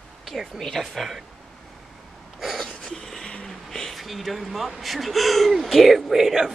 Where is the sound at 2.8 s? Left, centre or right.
Centre.